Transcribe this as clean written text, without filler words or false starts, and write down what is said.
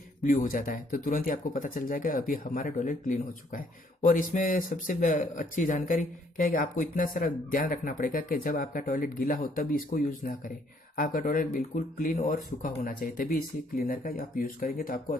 Blue हो जाता है। तो तुरंत ही आपको पता चल जाएगा अभी हमारा टॉयलेट क्लीन हो चुका है। और इसमें सबसे अच्छी जानकारी क्या है कि आपको इतना सारा ध्यान रखना पड़ेगा कि जब आपका टॉयलेट गीला हो तभी इसको यूज ना करें। आपका टॉयलेट बिल्कुल क्लीन और सूखा होना चाहिए, तभी इस क्लीनर का आप यूज करेंगे तो आपको।